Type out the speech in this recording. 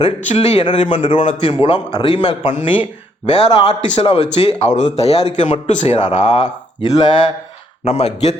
Red chilli entertainment நிறுவனத்தின் மூலம் remake பண்ணி வேறு ஆர்டிஸ்டெல்லாம் வச்சு அவர் வந்து தயாரிக்க மட்டும் செய்கிறாரா, இல்லை நம்ம?